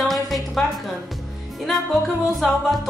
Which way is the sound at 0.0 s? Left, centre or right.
Centre.